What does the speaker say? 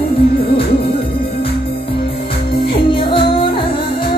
행여나.